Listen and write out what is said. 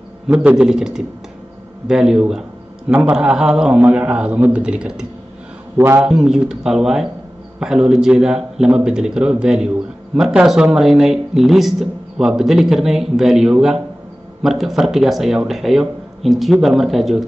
Ma bedeli kartid value-ga, number ha ahaado ama magac ha ahaado, ma bedeli kartid. Waa immutable waaye. Waxaa loola jeedaa lama bedeli karo value-ga. Markaa soo maraynay list, waa bedeli karnay value-ga. Marka farqigaas ayaa u dhexeeyo. In tuple markaa joogto.